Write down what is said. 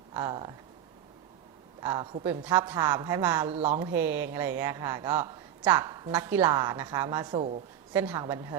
ครูปิ่มทาบทามให้มาร้องเพลงอะไรอย่างเงี้ยค่ะก็จากนักกีฬานะคะมาสู่เส้นทางบันเทิง